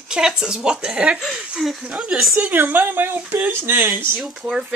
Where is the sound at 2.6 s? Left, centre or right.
Right.